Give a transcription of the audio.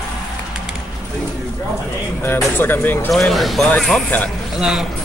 And looks like I'm being joined by Tomcat. Hello.